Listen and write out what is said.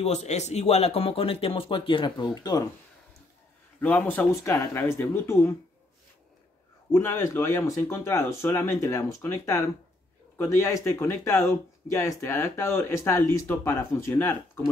Es igual a como conectemos cualquier reproductor. Lo vamos a buscar a través de Bluetooth. Una vez lo hayamos encontrado, solamente le damos conectar. Cuando ya esté conectado, ya este adaptador está listo para funcionar. Como